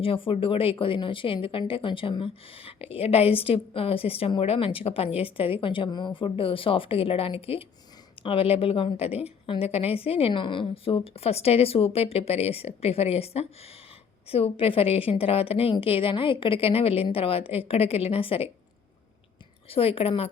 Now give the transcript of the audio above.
కొంచెం ఫుడ్ కూడా ఎక్కువ తినవచ్చు. ఎందుకంటే కొంచెం డైజెస్టివ్ సిస్టమ్ కూడా మంచిగా పనిచేస్తుంది. కొంచెం ఫుడ్ సాఫ్ట్గా వెళ్ళడానికి అవైలబుల్గా ఉంటుంది. అందుకనేసి నేను సూప్ ఫస్ట్ అయితే సూపే ప్రిఫర్ చేస్తాను. సూప్ ప్రిఫర్ చేసిన తర్వాతనే ఇంకేదైనా ఎక్కడికైనా వెళ్ళిన తర్వాత, ఎక్కడికి వెళ్ళినా సరే. సో ఇక్కడ మాకు.